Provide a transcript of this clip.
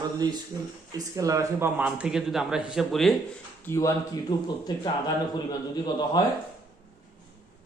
যদি স্কেলার রাশি বা মান থেকে যদি আমরা হিসাব করি, Q1 Q2 প্রত্যেকটা আধানের পরিমাণ যদি কত হয়?